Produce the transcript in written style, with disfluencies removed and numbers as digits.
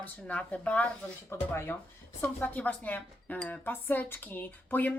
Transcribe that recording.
Się na te, bardzo mi się podobają. Są takie właśnie paseczki, pojemne.